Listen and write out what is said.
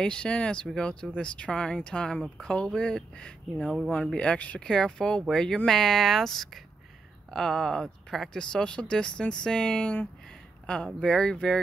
As we go through this trying time of COVID, you know, we want to be extra careful. Wear your mask, practice social distancing. Very, very